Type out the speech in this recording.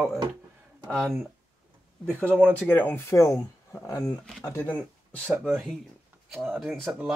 And because I wanted to get it on film and I didn't set the heat, I didn't set the light.